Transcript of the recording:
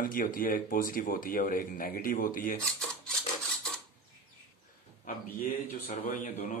की होती है, एक पॉजिटिव होती है और एक नेगेटिव होती है। अब ये जो सर्वो ये दोनों।